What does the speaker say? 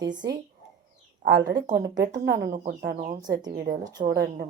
తీసి ఆల్రెడీ కొన్ని పెట్టున్నాను అనుకుంటాను ఓం శక్తి వీడియోలు, చూడండి.